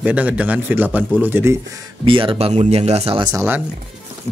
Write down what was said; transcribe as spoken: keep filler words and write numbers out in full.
Beda dengan V delapan puluh. Jadi biar bangunnya nggak salah-salahan.